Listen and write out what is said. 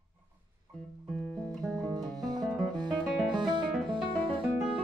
(no speech)